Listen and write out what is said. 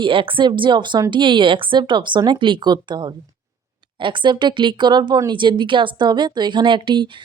Accept যে অপশনটি, এই অ্যাকসেপ্ট অপশনে ক্লিক করতে হবে। অ্যাকসেপ্টে ক্লিক করার পর নিচের দিকে আসতে হবে। তো এখানে একটি